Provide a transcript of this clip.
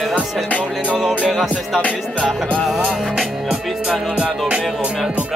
Das el doble, no doblegas esta pista. La pista no la doblego, me has nombrado.